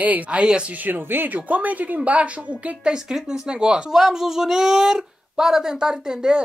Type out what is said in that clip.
Aí assistindo o vídeo, comente aqui embaixo o que que tá escrito nesse negócio. Vamos nos unir para tentar entender.